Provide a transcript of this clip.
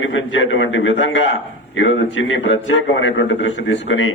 వినిపించేటువంటి విధంగా ఈరోజు చిన్ని ప్రత్యేకమైనటువంటి దృష్టి తీసుకుని.